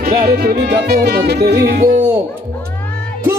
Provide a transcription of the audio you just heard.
Mirar tu linda forma que te digo.